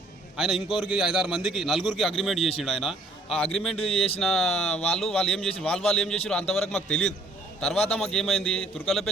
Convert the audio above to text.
ఆయన ఇంకొకరికి 5-6 మందికి నలుగురికి అగ్రిమెంట్ చేసిండు ఆయన. ఆ అగ్రిమెంట్ చేసిన వాళ్ళు ఏం చేసారు, వాళ్ళు ఏం చేసారు అంతవరకు మాకు తెలియదు. తర్వాత మాకు ఏమైంది, తుర్కలపల్లి.